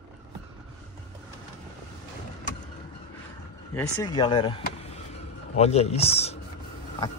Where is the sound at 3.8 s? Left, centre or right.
Centre.